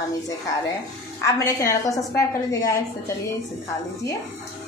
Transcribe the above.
हम इसे खा रहे हैं। आप मेरे चैनल को सब्सक्राइब कर लीजिएगा। तो चलिए इसे खा लीजिए।